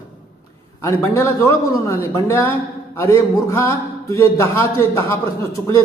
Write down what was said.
आणि बंड्याला जवळ बोलून म्हणाले, बंड्या, अरे मूर्खा, तुझे 10चे 10 प्रश्न चुकले.